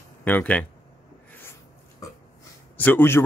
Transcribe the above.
Okay. So would you